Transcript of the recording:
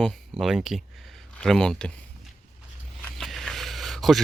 Маленькі ремонти. Хочу.